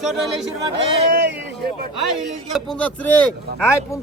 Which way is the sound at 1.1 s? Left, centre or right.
Right.